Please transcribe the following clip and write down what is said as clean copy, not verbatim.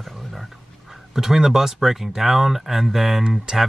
Got really dark. Between the bus breaking down and then